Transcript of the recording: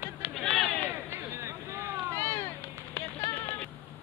やったー。